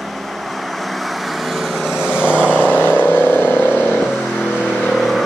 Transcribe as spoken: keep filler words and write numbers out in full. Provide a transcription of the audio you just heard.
(no speech)